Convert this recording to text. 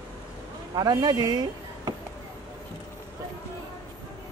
Ananya ji.